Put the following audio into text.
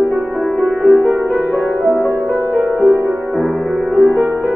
(no speech)